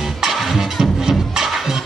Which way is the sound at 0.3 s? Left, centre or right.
Centre.